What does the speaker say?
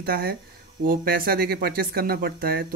है, वो पैसा दे के परचेस करना पड़ता है। तो।